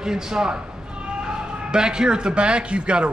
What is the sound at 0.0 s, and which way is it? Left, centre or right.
A man's voice, centre.